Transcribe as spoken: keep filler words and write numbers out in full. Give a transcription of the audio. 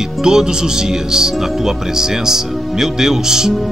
Todos os dias na tua presença, meu Deus.